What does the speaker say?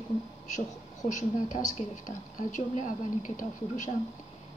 خشونت است گرفتم. از جمله اولین کتاب فروشم.